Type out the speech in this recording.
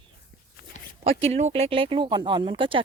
พอกินลูกเล็ก ๆ ลูกอ่อนๆ มันก็จะ